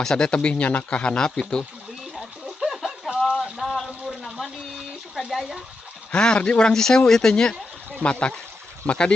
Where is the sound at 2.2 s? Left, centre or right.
Centre.